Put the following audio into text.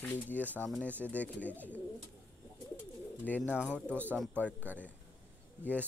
लीजिए, सामने से देख लीजिए। लेना हो तो संपर्क करें। ये।